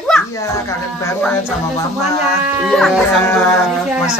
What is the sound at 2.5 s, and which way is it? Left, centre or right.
Speech, centre.